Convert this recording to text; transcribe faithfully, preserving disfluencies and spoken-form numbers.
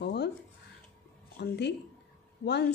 All on the one.